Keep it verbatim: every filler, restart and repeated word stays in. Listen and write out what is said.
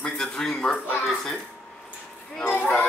Make the dream work, like they say. You know, we got.